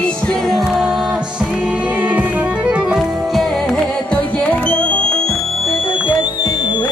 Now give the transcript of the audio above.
Κεράσει και το γέλιο και το κέφι μου.